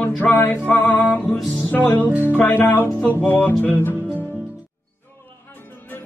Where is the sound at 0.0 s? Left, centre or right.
Left.